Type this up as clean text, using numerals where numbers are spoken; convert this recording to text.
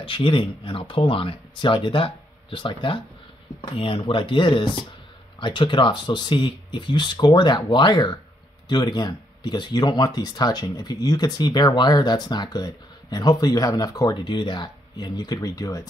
Sheathing and I'll pull on it. See how I did that? Just like that. And what I did is I took it off. So see, if you score that wire, do it again, because you don't want these touching. If you could see bare wire, that's not good. And hopefully you have enough cord to do that and you could redo it.